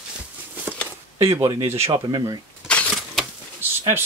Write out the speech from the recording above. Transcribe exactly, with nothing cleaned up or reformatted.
Everybody needs a sharper memory. It's absolutely.